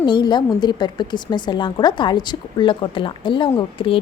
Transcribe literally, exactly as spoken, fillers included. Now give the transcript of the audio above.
நெய்யில் முந்திரி பருப்பு, கிஸ்மிஸ் எல்லாம் கூட தாளித்து உள்ளே கொட்டலாம். எல்லாம் உங்கள் கிரியேட்.